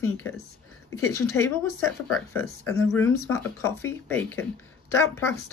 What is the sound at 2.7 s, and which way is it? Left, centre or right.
Speech, centre.